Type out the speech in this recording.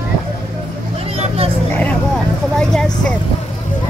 Merhaba, kolay gelsin.